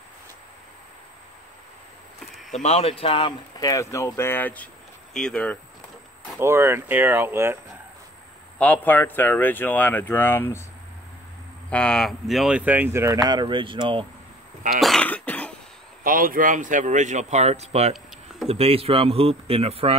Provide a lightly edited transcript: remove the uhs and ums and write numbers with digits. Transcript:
The mounted tom has no badge either, or an air outlet. All parts are original on the drums. The only things that are not original, all drums have original parts, but the bass drum hoop in the front.